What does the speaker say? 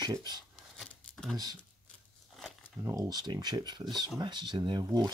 Ships. There's not all steamships, but there's masses in there. War.